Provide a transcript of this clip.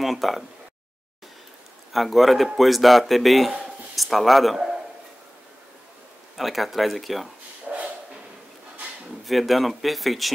Montado. Agora, depois da TBI instalada, ela aqui atrás aqui, ó, vedando perfeitinho.